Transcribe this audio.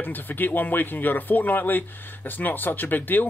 Happen to forget one week and you go to fortnightly, it's not such a big deal.